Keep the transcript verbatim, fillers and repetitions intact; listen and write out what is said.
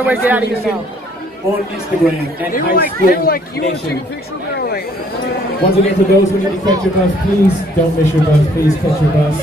Get out of here now. On Instagram at High They were like, School they were like, you want to Nation. take a picture? They were like, Once again, for those who need to catch your bus, please don't miss your bus. Please catch your bus.